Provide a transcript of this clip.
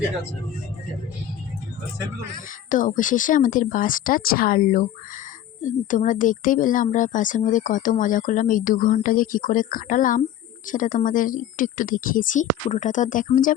তো অবশেষে আমাদের বাসটা ছাড়লো। তোমরা দেখতেই পেলে আমরা বাসের মধ্যে কত মজা করলাম। এই 2 ঘন্টা যে কী করে কাটালাম সেটা তোমাদের একটু একটু দেখিয়েছি, পুরোটা তো আর দেখানো যাবে।